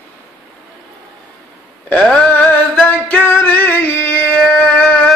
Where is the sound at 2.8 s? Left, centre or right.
Centre.